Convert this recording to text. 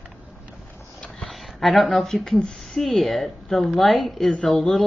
I don't know if you can see it. The light is a little